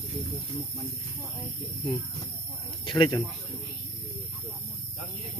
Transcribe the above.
ឆ្លិចអូន។